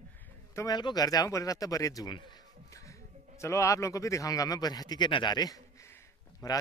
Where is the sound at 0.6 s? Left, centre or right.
Left.